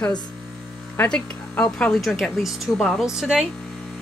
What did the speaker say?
Because I think I'll probably drink at least 2 bottles today.